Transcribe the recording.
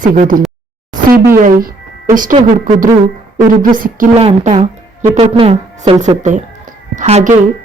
ಸಿಗೋದಿಲ್ಲ. ಸಿಬಿಐ ಎಷ್ಟೇ ಹುಡುಕಿದ್ರೂ ಇವರಿಬ್ರು ಸಿಕ್ಕಿಲ್ಲ ಅಂತ ರಿಪೋರ್ಟ್ನ ಸಲ್ಲಿಸುತ್ತೆ. ಹಾಗೆ.